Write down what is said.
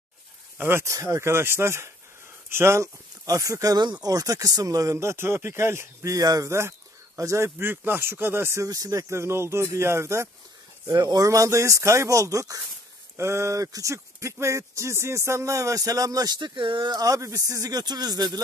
Evet arkadaşlar, şu an Afrika'nın orta kısımlarında tropikal bir yerde, acayip büyük nah şu kadar sivrisineklerin olduğu bir yerde ormandayız, kaybolduk. Küçük pigmeid cinsi insanlar var, selamlaştık. Abi biz sizi götürürüz dediler.